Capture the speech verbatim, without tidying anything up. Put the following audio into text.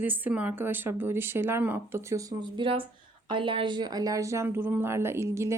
Mi arkadaşlar, böyle şeyler mi atlatıyorsunuz? Biraz alerji, alerjen durumlarla ilgili.